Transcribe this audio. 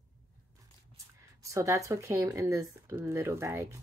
So that's what came in this little bag.